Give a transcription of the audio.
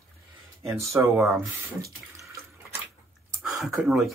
And so I couldn't really